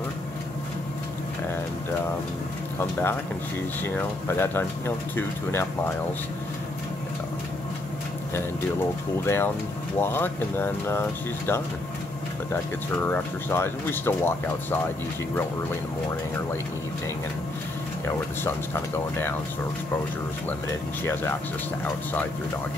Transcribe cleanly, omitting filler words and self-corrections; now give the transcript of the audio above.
And come back, and she's, by that time, 2.5 miles, and do a little cool down walk, and then she's done. But that gets her exercise, and we still walk outside, usually real early in the morning or late in the evening, and where the sun's kind of going down, so her exposure is limited, and she has access to outside through doggy.